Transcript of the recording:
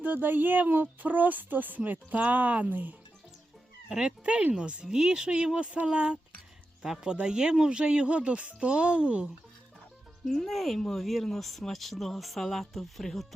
Додаємо просто сметани. Ретельно змішуємо салат та подаємо вже його до столу. Неймовірно смачного салату приготували.